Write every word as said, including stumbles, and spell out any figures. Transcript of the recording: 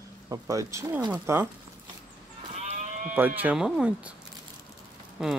Papai te ama, tá? Papai te ama muito. Hum.